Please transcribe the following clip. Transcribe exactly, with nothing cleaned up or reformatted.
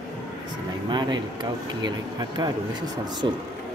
Es el aymara, el cauqui, el jaqaru, ese es al sur.